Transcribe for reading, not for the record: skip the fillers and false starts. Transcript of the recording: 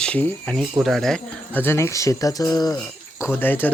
शी आणि कुऱ्हाड आहे. अजून एक शेताचं खोदायचं.